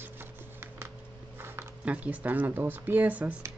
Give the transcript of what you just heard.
Aquí están las dos piezas.